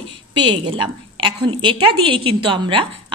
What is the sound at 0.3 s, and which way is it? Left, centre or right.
A woman's voice, centre.